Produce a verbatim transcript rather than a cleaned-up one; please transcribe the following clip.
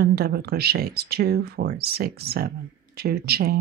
Double crochets, two, four, six, seven, two chain.